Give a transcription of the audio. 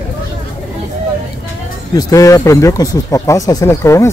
¿Y usted aprendió con sus papás a hacer las coronas?